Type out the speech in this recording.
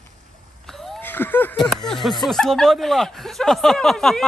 Što se oslobodila?